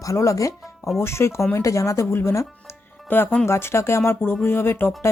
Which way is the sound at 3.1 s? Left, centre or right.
Left.